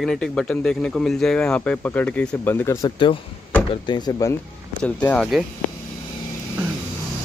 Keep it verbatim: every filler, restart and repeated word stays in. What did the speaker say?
Magnetic button देखने को मिल जाएगा, यहाँ पे पकड़ के इसे बंद कर सकते हो। करते हैं इसे बंद, चलते हैं आगे।